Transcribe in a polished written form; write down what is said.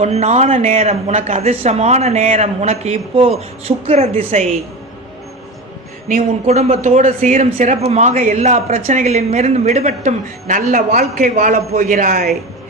பொன்னான நேரம், உனக்கு அதிர்ஷ்டமான நேரம். உனக்கு இப்போ சுக்கிர திசை. நீ உன் குடும்பத்தோடு சீரும் சிறப்புமாக எல்லா பிரச்சனைகளிலும் இருந்து விடுபட்டும் நல்ல வாழ்க்கை வாழப்போகிறாய்.